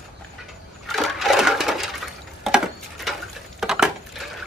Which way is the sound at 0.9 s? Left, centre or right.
Centre.